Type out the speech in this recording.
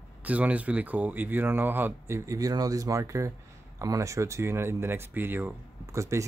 This one is really cool. If you don't know how, if you don't know this marker, I'm gonna show it to you in the next video, because basically.